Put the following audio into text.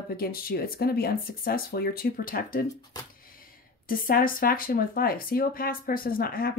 Up against you. It's going to be unsuccessful. You're too protected. Dissatisfaction with life. So your past person is not happy.